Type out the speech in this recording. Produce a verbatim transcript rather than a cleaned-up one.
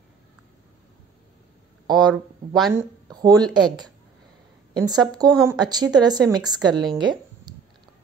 और one whole egg. इन सबको हम अच्छी तरह से मिक्स कर लेंगे।